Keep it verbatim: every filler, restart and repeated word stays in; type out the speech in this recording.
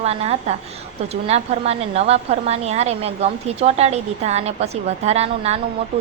હતા, તો જૂના ફરમાને નવા ફરમાની હારે મેં ગમથી ચોંટાડી દીધા અને પછી વધારાનું નાનું મોટું.